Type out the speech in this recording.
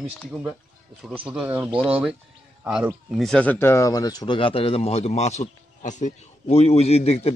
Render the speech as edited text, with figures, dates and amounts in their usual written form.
মিষ্টি কুমড়া ছোট ছোট, এখন বড় হবে। আর নিচে আছে একটা মানে ছোট গাছ, হয়তো মাছও আছে। ওই যে দেখতে।